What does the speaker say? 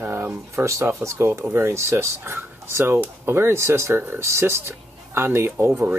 First off, let's go with ovarian cysts. So ovarian cysts are cysts on the ovary.